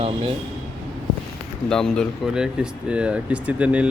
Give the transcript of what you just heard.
দাম দর করে কিস্তিতে নিলে।